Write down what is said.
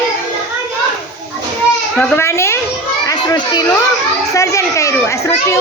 ભગવાને આ સૃષ્ટિનું સર્જન કર્યું. આ સૃષ્ટિ.